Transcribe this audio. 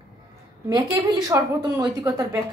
Machiavelli সর্বপ্রথম নৈতিকতার ব্যাখ্যা।